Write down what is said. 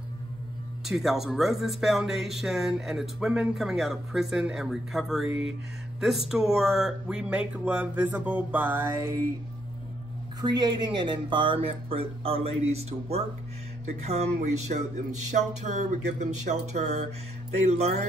2000 Roses Foundation, and it's women coming out of prison and recovery. This store, we make love visible by creating an environment for our ladies to work, to come. We show them shelter, we give them shelter. They learn.